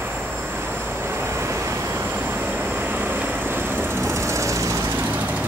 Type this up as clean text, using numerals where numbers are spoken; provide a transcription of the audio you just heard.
(no speech)